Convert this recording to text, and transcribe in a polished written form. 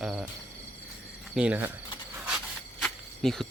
นี่นะฮะ นี่คือ